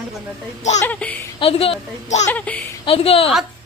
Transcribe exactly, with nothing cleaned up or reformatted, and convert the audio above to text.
అదిగో అదిగో.